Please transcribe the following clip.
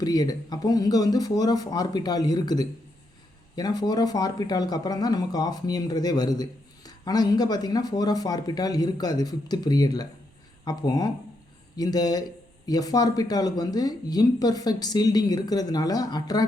Period. அப்போ இங்கே வந்து 4f orbital இருக்குது. ஏன்னா 4f ஆர்பிட்டாலுக்கு அப்புறம் தான் நமக்கு ஆஃப்னியம்ன்றதே வருது. ஆனால் இங்கே பார்த்தீங்கன்னா 4f orbital இருக்காது ஃபிஃப்த்து பீரியடில். அப்போது இந்த எஃப் ஆர்பிட்டாலுக்கு வந்து இம்பெர்ஃபெக்ட் சீல்டிங் இருக்கிறதுனால.